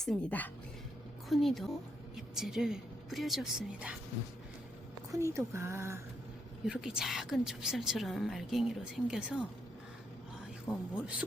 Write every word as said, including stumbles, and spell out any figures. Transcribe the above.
습니다. 코니도 잎재를 뿌려줬습니다. 코니도가 이렇게 작은 좁쌀처럼 알갱이로 생겨서 아, 이거 뭐.